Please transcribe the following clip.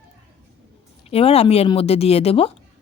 এবার আমি এর মধ্যে দিয়ে দেব।